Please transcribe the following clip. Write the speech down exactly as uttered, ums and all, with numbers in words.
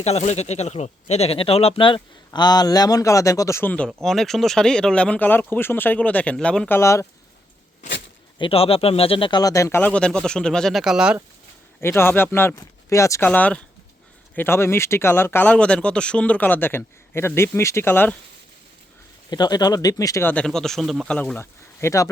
Colour হলো, এই colour হলো। এই দেখেন, এটা হলো আপনার লেমন কালার, দেখেন কত সুন্দর, অনেক সুন্দর শাড়ি। এটা লেমন কালার, খুবই সুন্দর শাড়িগুলো দেখেন, লেমন কালার। এটা হবে আপনার ম্যাজেন্টা কালার, দেখেন কালারগুলো দেখেন কত সুন্দর ম্যাজেন্টা কালার। এটা হবে আপনার পেঁয়াজ কালার, এটা হবে মিষ্টি কালার। কালারগুলো দেখেন কত সুন্দর কালার দেখেন, এটা ডিপ মিষ্টি কালার, এটা এটা হলো ডিপ মিষ্টি কালার, দেখেন কত সুন্দর কালারগুলো। এটা।